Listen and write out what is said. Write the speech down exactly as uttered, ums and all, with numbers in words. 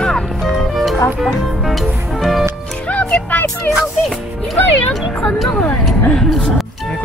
여기 말고 여기 이거 여기 건너가요.